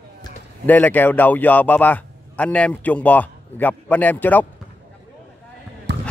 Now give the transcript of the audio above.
Đây là kèo đầu giò 3-3, anh em Chuồng Bò gặp anh em Châu Đốc.